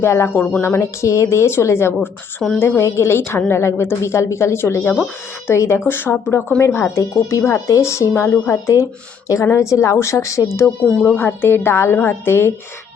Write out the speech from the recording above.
বেলা করব না, মানে খেয়ে দিয়ে চলে যাব। সন্ধে হয়ে গেলেই ঠান্ডা লাগবে, তো বিকাল বিকালই চলে যাব। তো এই দেখো সব রকমের ভাতে, কপি ভাতে, শিম আলু ভাতে, এখানে হচ্ছে লাউ শাক সেদ্ধ, কুমড়ো ভাতে, ডাল ভাতে।